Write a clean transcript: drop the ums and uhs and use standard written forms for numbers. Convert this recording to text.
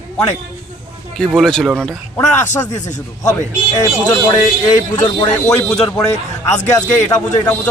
অনেক। কি বলেছিল ওনারা? ওনারা আশ্বাস দিয়েছে শুধু হবে, এই পুজোর পরে, এই পুজোর পরে, ওই পুজোর পরে, আজকে আজকে এটা পুজো, এটা পুজো।